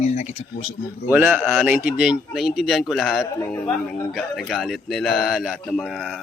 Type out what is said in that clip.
Hinanakit sa puso mo, bro? Wala, naintindihan ko lahat nung nagalit nila, lahat ng mga